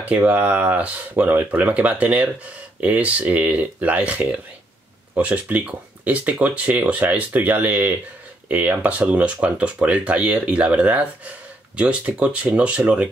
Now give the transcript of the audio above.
Que va, bueno, el problema que va a tener es la EGR. Os explico. Este coche, o sea, esto ya le han pasado unos cuantos por el taller y la verdad, yo este coche no se lo